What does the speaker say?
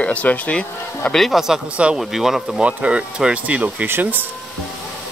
Especially, I believe Asakusa would be one of the more touristy locations.